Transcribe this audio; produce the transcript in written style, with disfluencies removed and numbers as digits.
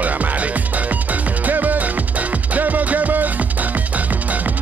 Come on, come on, come on.